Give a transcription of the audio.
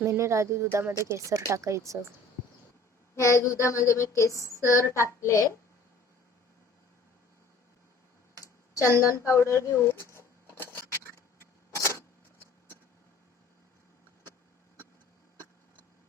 Minute आधी दुधामध्ये केसर टाकायचं. ह्या दुधामध्ये मी केसर टाकले. चंदन पावडर घेऊ.